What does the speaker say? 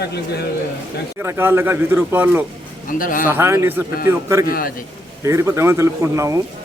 రకాలుగా వివిధ రూపాల్లో సహాయం చేసిన ప్రతి ఒక్కరికి పేరు ధన్యవాదాలు తెలుపుకుంటున్నాము.